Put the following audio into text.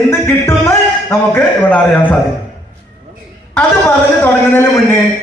എന്ത് കിട്ടുമെന്ന് നമുക്ക് ഇവിടെ അറിയാൻ സാധിക്കും. അത് പറഞ്ഞു തുടങ്ങുന്നതിന് മുന്നേ.